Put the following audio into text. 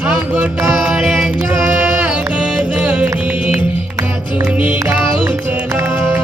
अगो टाळ्यांच्या गजरी नाचूनी गाऊ चला.